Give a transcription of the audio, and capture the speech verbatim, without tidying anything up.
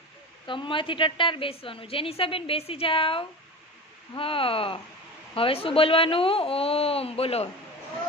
કમરથી ટટ્ટાર બેસવાનું. જેનિસાબેન, બેસી જાઓ. હા, હવે શું બોલવાનું? ઓમ બોલો.